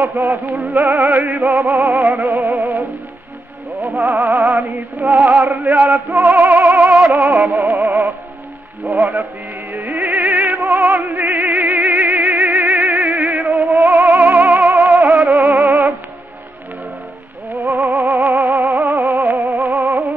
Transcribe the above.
Su lei da mano, domani trarle al colamo con Fivollino mano.